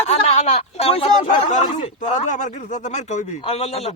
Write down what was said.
না না। তোরা তো আমার গিরস্ত মার খাইবি। আমার না।